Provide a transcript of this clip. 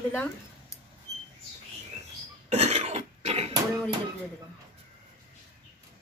দিলাম, গোলমরিচের গুঁড়ো দিলাম।